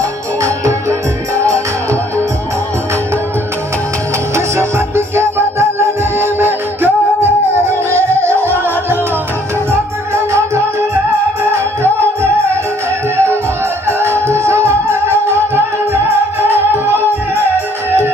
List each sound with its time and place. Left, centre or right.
0.4 s music: right
4.4 s music: right
11.8 s music: right